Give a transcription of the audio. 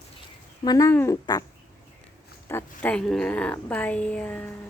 มานั่งตัดแต่งใบ